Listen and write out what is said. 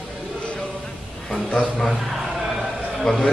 Fantasma. Cuando